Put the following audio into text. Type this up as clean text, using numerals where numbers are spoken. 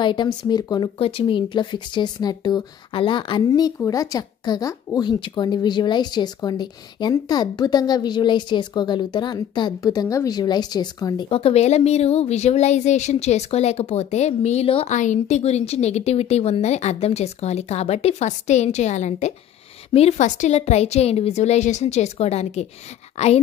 Items మీరు కొనుక్కొచ్చి మీ ఇంట్లో ఫిక్స్ చేసినట్టు అలా అన్నీ కూడా చక్కగా ఊహించుకోండి, విజువలైజ్ చేసుకోండి. ఎంత అద్భుతంగా విజువలైజ్ చేసుకోగలుగుతారో అంత అద్భుతంగా విజువలైజ్ చేసుకోండి. ఒకవేళ మీరు విజువలైజేషన్ చేసుకోలేకపోతే మీలో ఆ ఇంటి గురించి నెగిటివిటీ ఉందని అర్థం చేసుకోవాలి. కాబట్టి ఫస్ట్ ఏం చేయాలంటే మీరు ఫస్ట్ ఇలా ట్రై చేయండి విజువలైజేషన్ చేసుకోవడానికి. అయినా.